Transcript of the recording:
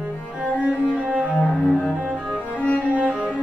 (no speech)